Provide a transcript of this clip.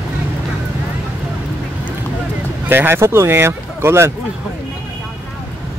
Chạy 2 phút luôn nha em, cố lên.